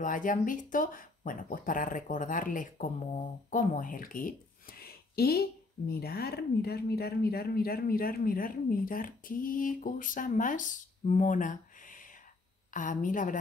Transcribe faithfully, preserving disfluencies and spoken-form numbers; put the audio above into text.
Lo hayan visto, bueno, pues para recordarles cómo, cómo es el kit. Y mirar, mirar, mirar, mirar, mirar, mirar, mirar, mirar, qué cosa más mona. A mí la verdad